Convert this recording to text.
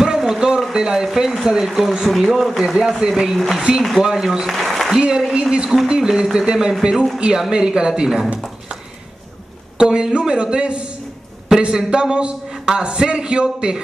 Promotor de la defensa del consumidor desde hace 25 años, líder indiscutible de este tema en Perú y América Latina. Con el número 3 presentamos a Sergio Tejada.